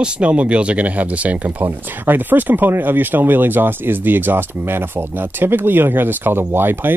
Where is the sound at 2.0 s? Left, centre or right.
Right.